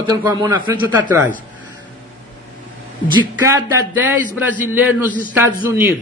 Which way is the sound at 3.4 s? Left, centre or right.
Centre.